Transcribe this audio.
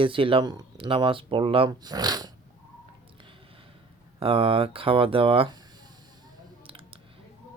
গিয়েছিলাম, নামাজ পড়লাম, খাওয়া দাওয়া।